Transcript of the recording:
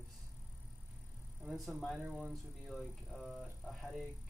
And then some minor ones would be like a headache.